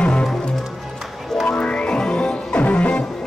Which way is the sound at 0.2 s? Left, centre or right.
Centre.